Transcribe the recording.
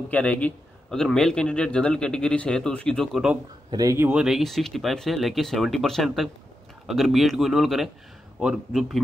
क्या रहेगी? अगर male candidate general category से है तो उसकी जो कट ऑफ रहेगी वो रहेगी 65 से लेके 70% तक, अगर बीएड को इन्वॉल्व करें। और जो फीमेल